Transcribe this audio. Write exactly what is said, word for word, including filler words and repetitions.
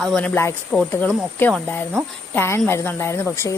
അതുപോലെ ബ്ലാക്ക് സ്പോട്ടുകളും ഒക്കെ ഉണ്ടായിരുന്നു, ടാൻ വരുന്നുണ്ടായിരുന്നു. പക്ഷേ.